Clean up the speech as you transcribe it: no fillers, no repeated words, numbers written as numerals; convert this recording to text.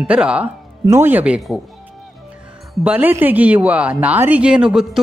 ನಂತರ ನೋಯಬೇಕು. ಬಲೆ ತೆಗೆಯುವ ನಾರಿಗೇನು ಗೊತ್ತು?